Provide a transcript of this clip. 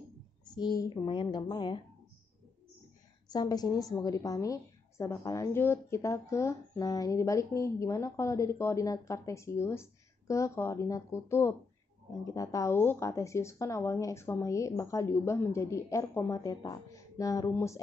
C. Lumayan gampang ya. Sampai sini semoga dipahami. Saya bakal lanjut kita ke, nah ini dibalik nih, gimana kalau dari koordinat Kartesius ke koordinat kutub? Yang kita tahu Kartesius kan awalnya x, y bakal diubah menjadi r, theta. Nah, rumus